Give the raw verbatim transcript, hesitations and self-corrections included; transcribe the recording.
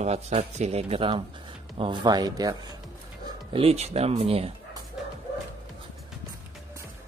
WhatsApp, Telegram, Viber. Лично мне.